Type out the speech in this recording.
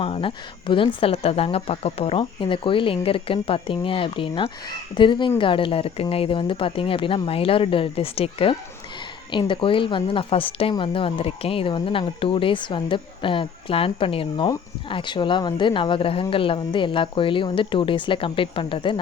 புதன் ஸ்தலத்தை தாங்க பார்க்க போகிறோம். இந்த கோயில் எங்கே இருக்குதுன்னு பார்த்தீங்க அப்படின்னா திருவெங்காடில் இருக்குங்க. இது வந்து பார்த்தீங்க அப்படின்னா மயிலாடுதுறை டிஸ்ட்ரிக்கு. இந்த கோயில் வந்து நான் ஃபஸ்ட் டைம் வந்து வந்திருக்கேன். இது வந்து நாங்கள் 2 டேஸ் வந்து பிளான் பண்ணியிருந்தோம். ஆக்சுவலாக வந்து நவகிரகங்களில் வந்து எல்லா கோயிலையும் வந்து 2 டேஸில் கம்ப்ளீட் பண்ணுறது.